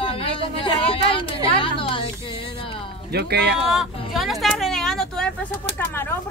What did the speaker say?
Yo quería. No, yo no estaba renegando, tú empezó por Camarón.